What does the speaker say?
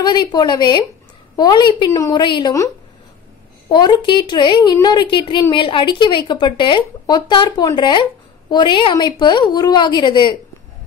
வருவதைப் போலவே ஓலை பின்னும் முறையிலும் ஒரு கீற்று இன்னொரு கீற்றின் மேல் அடுக்கி வைக்கப்பட்டு ஒத்தார் போன்ற ஒரே அமைப்பு உருவாகிறது.